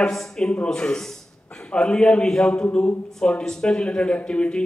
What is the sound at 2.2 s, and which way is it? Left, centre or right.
A man's voice, centre.